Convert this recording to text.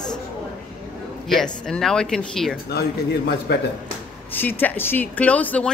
Yes, and now I can hear. Now you can hear much better. She closed the one.